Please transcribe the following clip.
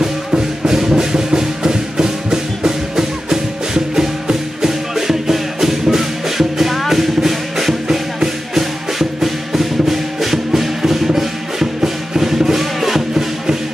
(no speech)